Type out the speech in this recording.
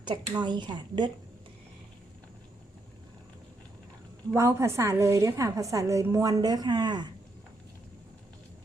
จักหน่อยค่ะ เดือด เว้าภาษาเลยเด้อค่ะ ภาษาเลยม่วนเด้อค่ะ